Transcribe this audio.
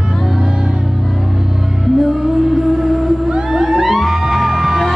Nunggu.